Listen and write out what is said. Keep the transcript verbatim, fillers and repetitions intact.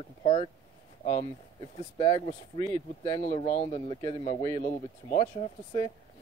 Part. Um, if this bag was free, it would dangle around and get in my way a little bit too much, I have to say.